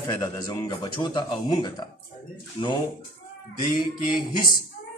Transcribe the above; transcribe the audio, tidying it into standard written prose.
فایده ده زمونږ بچو ته او مونږ ته. نو دې کې هیڅ.